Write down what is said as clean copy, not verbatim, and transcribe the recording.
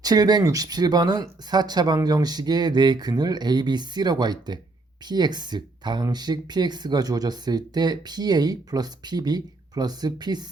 767번은 4차 방정식의 네 근을 ABC라고 할 때 PX, 다항식 PX가 주어졌을 때 PA 플러스 PB 플러스 PC.